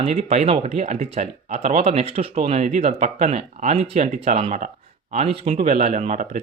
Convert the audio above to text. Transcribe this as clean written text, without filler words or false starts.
అనేది పైన ఒకటి అంటించాలి. ఆ తర్వాత నెక్స్ట్ స్టోన్ అనేది దాని పక్కనే ఆనిచ్చి అంటించాలన్నమాట. ఆనిచ్చుకుంటూ వెళ్ళాలి అన్నమాట.